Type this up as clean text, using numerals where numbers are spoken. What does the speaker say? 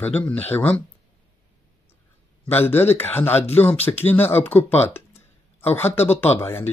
هذم نحيوهم. بعد ذلك حنعدلوهم بسكينة أو ب coupe-pâte أو حتى بالطابع، يعني.